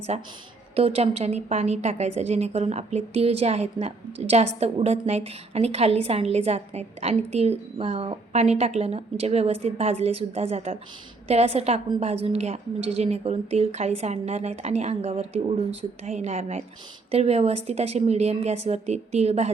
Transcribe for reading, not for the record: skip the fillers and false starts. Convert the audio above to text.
तो चमच्याने पाणी टाकायचं, जेणेकरून आपले तीळ जे आहेत ना जास्त उडत नाहीत आणि खाली सांडले जात नाहीत. आणि तीळ पाणी टाकलं ना म्हणजे व्यवस्थित भाजलेसुद्धा जातात. तर असं टाकून भाजून घ्या, म्हणजे जेणेकरून तीळ खाली सांडणार नाहीत आणि अंगावरती उडूनसुद्धा येणार नाहीत. तर व्यवस्थित असे मीडियम गॅसवरती तीळ.